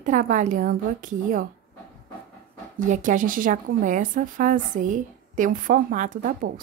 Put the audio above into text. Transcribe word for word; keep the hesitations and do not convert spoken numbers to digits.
Trabalhando aqui, ó. E aqui a gente já começa a fazer, ter um formato da bolsa.